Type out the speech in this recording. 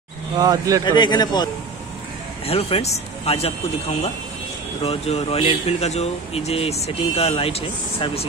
Delete. এখানে। Hello friends, आज आपको दिखाऊंगा जो रॉयल एनफील्ड का जो ये जो सेटिंग का लाइट है सर्विसिंग।